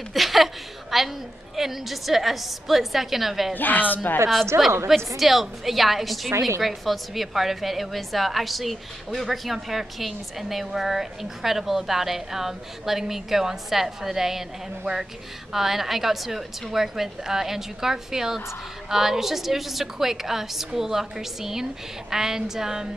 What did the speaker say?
I'm in just a split second of it. Yes, but still, yeah, extremely Exciting. Grateful to be a part of it. It was actually, we were working on Pair of Kings, and they were incredible about it, letting me go on set for the day and work. And I got to work with Andrew Garfield. And it was just a quick school locker scene, and.